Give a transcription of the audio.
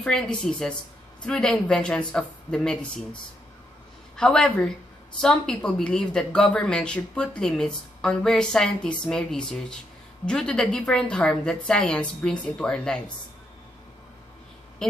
Different diseases through the inventions of the medicines. However, some people believe that government should put limits on where scientists may research due to the different harm that science brings into our lives. In